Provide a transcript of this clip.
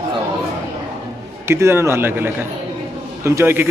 किती जणांवर हल्ला केला काय तुमच्या? किती?